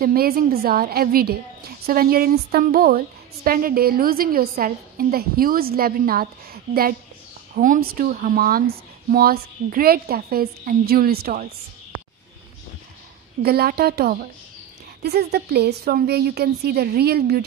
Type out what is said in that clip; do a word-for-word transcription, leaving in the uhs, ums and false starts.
Amazing bazaar every day. So when you're in Istanbul, spend a day losing yourself in the huge labyrinth that homes to hammams, mosques, great cafes and jewelry stalls. Galata Tower. This is the place from where you can see the real beauty.